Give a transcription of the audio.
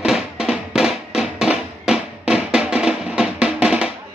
(no speech)